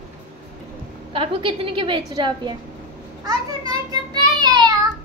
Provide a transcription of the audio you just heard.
काकू कितने के बेच रहे हो आप ये?